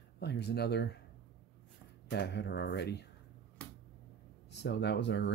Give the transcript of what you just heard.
Oh, here's another. Yeah, I had her already. So that was our